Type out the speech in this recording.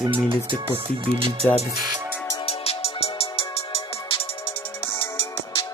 Miles de posibilidades.